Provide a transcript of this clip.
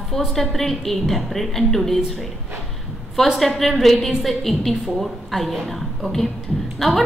1st April, 8th April and today's rate. 1st April rate is the 84 INR. Okay. Now what